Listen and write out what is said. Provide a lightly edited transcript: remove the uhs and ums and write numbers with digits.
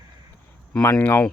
มันเงา